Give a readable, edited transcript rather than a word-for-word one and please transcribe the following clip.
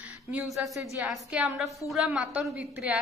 News আছে যে আজকে আমরা পুরা মাতর ভিতরে।